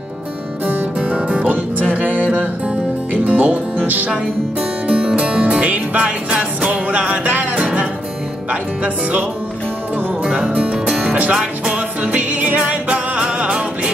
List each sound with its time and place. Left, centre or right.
0.9 s music: right
2.2 s music: right
3.3 s music: right
4.8 s music: right
5.1 s music: right
6.0 s music: right
6.9 s music: right
7.5 s music: right
10.4 s music: centre; by 12.5 s right
12.5 s music: right